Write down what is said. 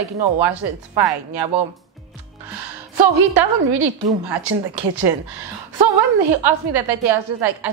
Like, you know, wash it, it's fine, yeah, well. So he doesn't really do much in the kitchen. So when he asked me that that day, I was just like, I